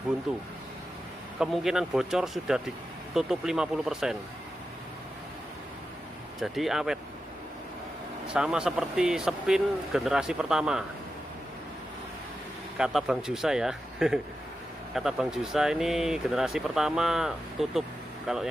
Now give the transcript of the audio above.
Buntu. Kemungkinan bocor sudah ditutup 50%. Jadi awet. Sama seperti Spin generasi pertama. Kata Bang Jusa ya. Kata Bang Jusa ini generasi pertama tutup. Kalau